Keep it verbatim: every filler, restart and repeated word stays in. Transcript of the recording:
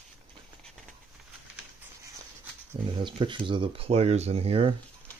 And it has pictures of the players in here.